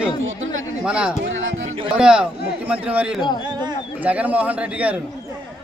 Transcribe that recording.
మన ముఖ్యమంత్రి వర్యులు జగన్మోహన్ రెడ్డి గారు.